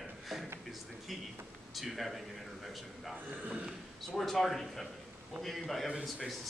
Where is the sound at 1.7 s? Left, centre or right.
Centre.